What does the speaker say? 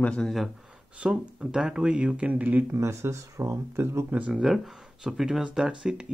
Messenger. So that way you can delete message from Facebook Messenger. So pretty much that's it.